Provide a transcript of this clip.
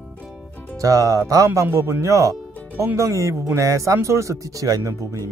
자, 다음 방법은요, 엉덩이 부분에 쌈솔 스티치가 있는 부분입니다.